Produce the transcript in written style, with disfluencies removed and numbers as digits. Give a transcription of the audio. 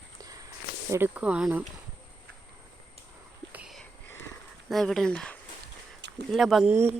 എടുക്കുവാണ്. Okay, അതാ ഇവിടെ ഉണ്ട്. നല്ല ഭംഗി.